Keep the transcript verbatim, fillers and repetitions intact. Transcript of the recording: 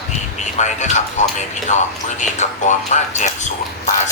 ดีปีใหม่นะครับพ่อแม่พี่น้องมื้อนี้กะปอมมาแจกสูตรปลา